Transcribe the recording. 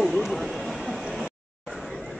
Olduğu gibi.